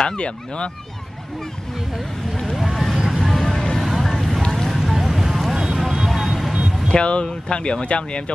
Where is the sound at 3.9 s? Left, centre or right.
Centre.